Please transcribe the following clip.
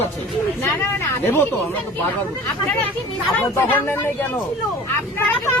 না না না, নেবো তো, আমরা তো বারবার বলছি। আপনারা কি আপনারা তখন নেন নাই কেন? আপনারা যদি